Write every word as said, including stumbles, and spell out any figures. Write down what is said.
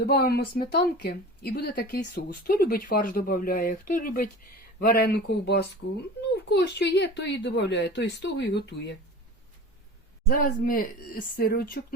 Добавимо сметанки, і буде такий соус. Хто любить фарш, додає, хто любить варену ковбаску. Ну, в кого що є, той і додає, той з того і готує. Зараз ми сирочок.